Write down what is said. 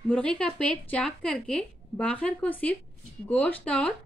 मुर्गी का पेट चाक करके बाहर को सिर्फ गोश्त और।